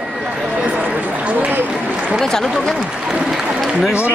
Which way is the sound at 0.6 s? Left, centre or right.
Right.